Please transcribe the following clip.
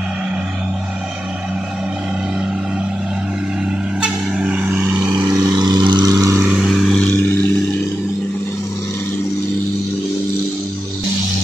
(no speech)